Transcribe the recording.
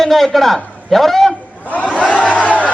ఇక్కడ ఎవరు?